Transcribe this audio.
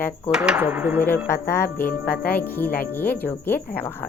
এক করে জগডুমুরের পাতা, বেলপাতায় ঘি লাগিয়ে যজ্ঞে দেওয়া হয়।